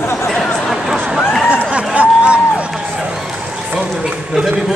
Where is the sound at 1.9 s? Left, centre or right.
Right.